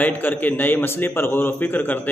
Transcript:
बैठ करके नए मसले पर गौर फ़िक्र करते।